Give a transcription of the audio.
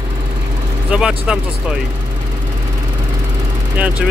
Zobaczcie tam, co stoi. Nie wiem, czy